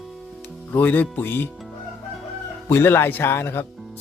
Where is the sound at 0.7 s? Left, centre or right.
Left.